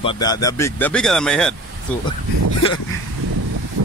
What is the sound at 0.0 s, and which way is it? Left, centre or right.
Speech, centre.